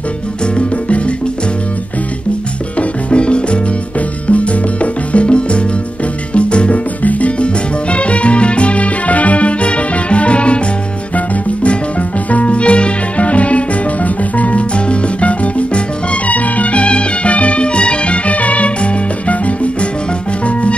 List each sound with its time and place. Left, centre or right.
0.6 s music: left
2.8 s music: left
7.0 s salsa music: left
11.1 s music: left